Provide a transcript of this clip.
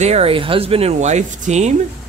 They are a husband and wife team.